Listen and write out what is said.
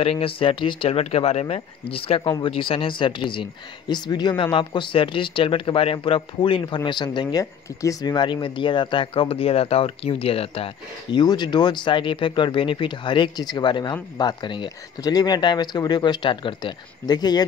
करेंगे सेट्रिज टैबलेट के बारे में, जिसका कॉम्पोजिशन है सेट्रिजिन। इस वीडियो में हम आपको सेट्रिज टैबलेट के बारे में पूरा फुल इन्फॉर्मेशन देंगे कि किस बीमारी में दिया जाता है, कब दिया जाता है और क्यों दिया जाता है, use, dose, side effect और बेनिफिट, हर एक चीज़ के बारे में हम बात करेंगे। तो चलिए बिना टाइम इसके वीडियो को स्टार्ट करते हैं। देखिए, ये